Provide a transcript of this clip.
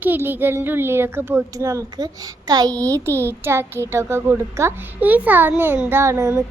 കിളികളുടെ ഉള്ളിലൊക്കെ പോയിട്ട് നമുക്ക് കൈ തീറ്റാക്കിയിട്ടൊക്കെ കൊടുക്കാം. ഈ സാധനം എന്താണെന്ന്.